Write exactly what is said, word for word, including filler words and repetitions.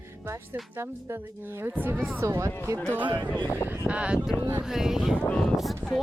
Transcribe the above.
Бачите, там вдалині оці висотки, то а, другий.